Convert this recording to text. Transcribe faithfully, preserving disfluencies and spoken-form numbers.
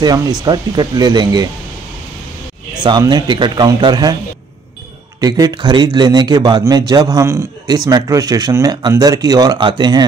से हम इसका टिकट ले लेंगे। सामने टिकट काउंटर है। टिकट खरीद लेने के बाद में जब हम इस मेट्रो स्टेशन में अंदर की ओर आते हैं।